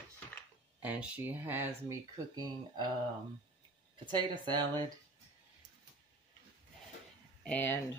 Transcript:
And she has me cooking potato salad. And